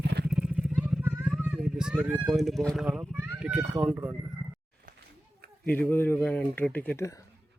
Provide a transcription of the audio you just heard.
Bisle view point board കാണാം. Ticket കൗണ്ടറുണ്ട്. 20 രൂപയാണ് entry ticket.